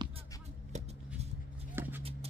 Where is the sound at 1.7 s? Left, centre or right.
Centre.